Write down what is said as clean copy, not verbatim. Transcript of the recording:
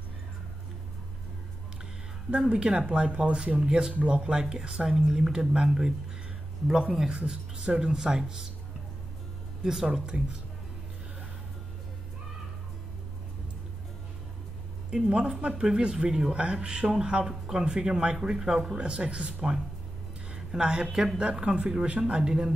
Then we can apply policy on guest block, like assigning limited bandwidth, blocking access to certain sites, these sort of things. In one of my previous video, I have shown how to configure MikroTik router as access point, and I have kept that configuration. I didn't